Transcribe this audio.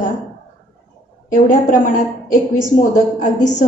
एवढ्या प्रमाणात 21 मोदक अगदी.